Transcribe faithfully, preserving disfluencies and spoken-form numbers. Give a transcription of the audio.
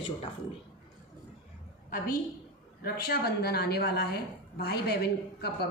छोटा फूल। अभी रक्षाबंधन आने वाला है, भाई बहन का।